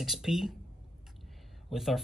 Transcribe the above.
6P with our